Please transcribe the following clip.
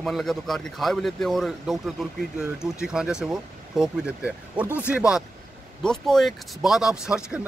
मन लगा तो काट के खा भी लेते हैं और डॉक्टर तुर्की चूची खान जैसे वो ठोक भी देते हैं। और दूसरी बात दोस्तों, एक बात आप सर्च करना।